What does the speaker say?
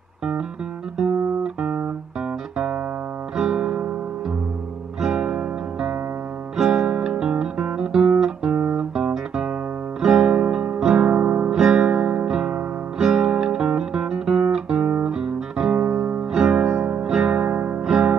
(no speech)